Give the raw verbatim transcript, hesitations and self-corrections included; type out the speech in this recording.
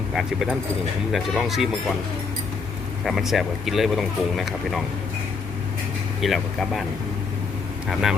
อาจจะไปท่านปรุงผมอยากจะลองซีมันก่อน ถ้ามันแซ่บก็กินเลยไม่ต้องปรุงนะครับพี่น้อง กินแล้วก็กลับบ้าน อาบน้ำ